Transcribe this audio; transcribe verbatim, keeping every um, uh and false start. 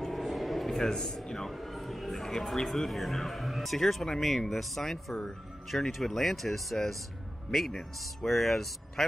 Because, you know, they can get free food here now. So here's what I mean. The sign for Journey to Atlantis says maintenance, whereas Title